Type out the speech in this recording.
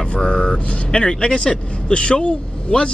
Anyway, like I said, the show was.